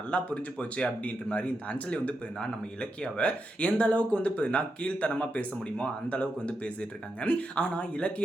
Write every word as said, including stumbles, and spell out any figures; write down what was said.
நல்லா புரிஞ்சு போச்சு அப்படின்ற மாதிரி இந்த அஞ்சலி வந்து பார்த்தீங்கன்னா நம்ம இலக்கியாவை எந்த அளவுக்கு வந்து பார்த்தீங்கன்னா கீழ்த்தனமாக பேச முடியுமோ அந்த அளவுக்கு வந்து பேசிட்டு இருக்காங்க. ஆனால் இலக்கியா.